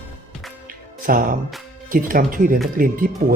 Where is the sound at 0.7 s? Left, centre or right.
Right.